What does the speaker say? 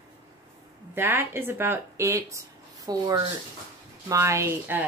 That is about it for my